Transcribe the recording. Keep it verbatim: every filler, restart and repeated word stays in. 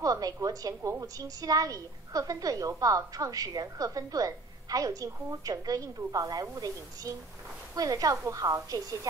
括美国前国务卿希拉里、赫芬顿邮报创始人赫芬顿，还有近乎整个印度宝莱坞的影星。为了照顾好这些家。